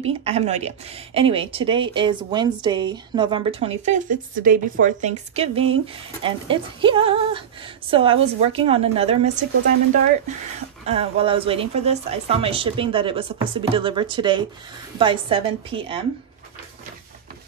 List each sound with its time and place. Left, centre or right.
0.0 s a woman's voice: centre
10.9 s a woman's voice: centre